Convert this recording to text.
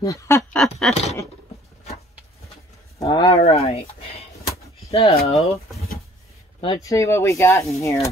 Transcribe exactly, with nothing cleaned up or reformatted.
All right. So, let's see what we got in here.